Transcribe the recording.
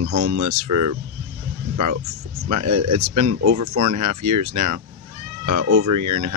Homeless for about, it's been over 4.5 years now, over a year and a